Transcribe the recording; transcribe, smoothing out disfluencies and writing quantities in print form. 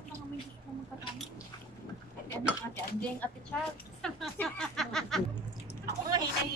Mga may gusto magkakano. Ate Andeng, Ate Char. Ako nga, hinay.